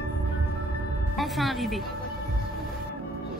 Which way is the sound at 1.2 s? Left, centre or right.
Centre.